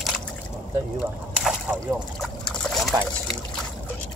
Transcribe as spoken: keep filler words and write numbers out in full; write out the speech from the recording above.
嗯，这渔网好好用，两百七。